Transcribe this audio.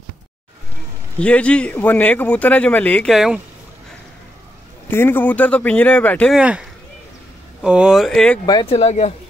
ये जी वो नए कबूतर हैं जो मैं लेके आया हूँ। 3 कबूतर तो पिंजरे में बैठे हुए हैं और एक बाहर चला गया।